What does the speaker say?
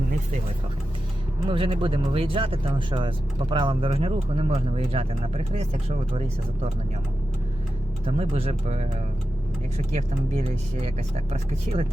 Не встигли трохи. Ми вже не будемо виїжджати, тому що по правилам дорожнього руху не можна виїжджати на перехрест, якщо утворився затор на ньому. То ми б вже, якщо ті автомобілі ще якось так проскочили,